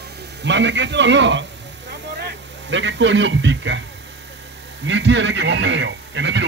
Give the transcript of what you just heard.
Mane gitimo ang'o? Ne gikoni ok bi ka. Nitiere gimomiyo kendo abiro.